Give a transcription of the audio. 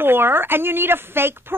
War, and you need a fake